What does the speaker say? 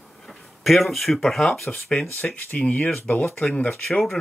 Parents who perhaps have spent 16 years belittling their children.